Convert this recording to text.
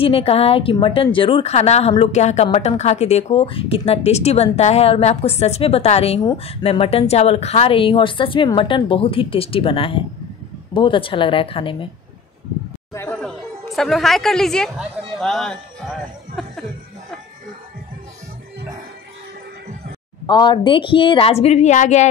जी ने कहा है कि मटन ज़रूर खाना, हम लोग के यहाँ का मटन खा के देखो कितना टेस्टी बनता है। और मैं आपको सच में बता रही हूँ, मैं मटन चावल खा रही हूँ और सच में मटन बहुत ही टेस्टी बना है, बहुत अच्छा लग रहा है खाने में। सब लोग हाय कर लीजिए। और देखिए राजवीर भी आ गया है।